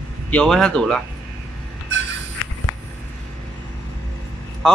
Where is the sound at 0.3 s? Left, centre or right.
Centre.